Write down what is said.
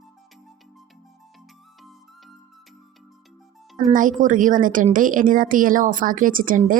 നന്നായി കുറുകി വന്നിട്ടുണ്ട്. ഇനി ഇതാ തീയെല്ലാം ഓഫാക്കി വെച്ചിട്ടുണ്ട്.